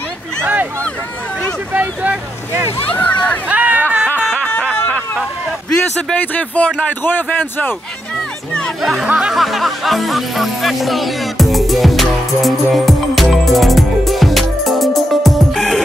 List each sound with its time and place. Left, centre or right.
1.7 s speech: right
2.9 s speech: left
3.4 s a sound: right
6.1 s speech: left
9.0 s speech: centre
9.3 s music: centre